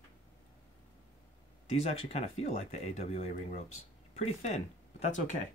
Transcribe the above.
These actually kind of feel like the AWA ring ropes. Pretty thin, but that's okay.